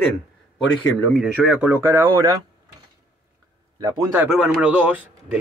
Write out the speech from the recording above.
Por ejemplo, miren, yo voy a colocar ahora la punta de prueba número 2 del